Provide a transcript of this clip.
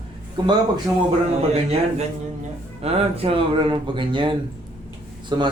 Kumbaga pag sumobra ng pagganyan. Ganyan niya. Ah, sumobra ng pagganyan.